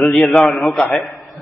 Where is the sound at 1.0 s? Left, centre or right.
Centre.